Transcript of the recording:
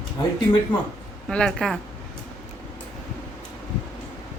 அல்டிமேட்மா. நல்லா இருக்கா?